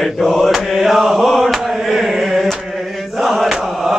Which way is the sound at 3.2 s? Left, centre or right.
Centre.